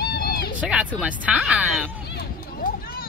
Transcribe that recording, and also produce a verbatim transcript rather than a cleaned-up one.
She got too much time.